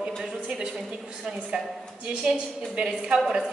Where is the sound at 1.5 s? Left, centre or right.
Centre.